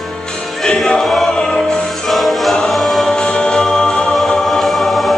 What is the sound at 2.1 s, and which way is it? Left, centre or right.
Choir, centre.